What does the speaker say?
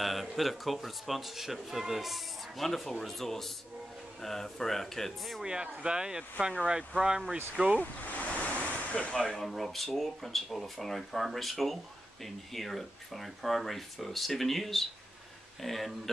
A bit of corporate sponsorship for this wonderful resource for our kids. Here we are today at Whangarei Primary School. Good. Hi, I'm Rob Saw, Principal of Whangarei Primary School. Been here at Whangarei Primary for 7 years, and